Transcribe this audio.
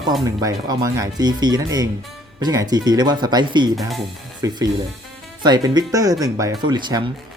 ปลอมหนึ่งใบครับเอามาหงาย G ฟรีนั่นเอง ไม่ใช่หงาย G ฟรีเรียกว่า stride ฟรีนะครับผมฟรีๆเลย ใส่เป็นวิกเตอร์หนึ่งใบ Favorite Champ.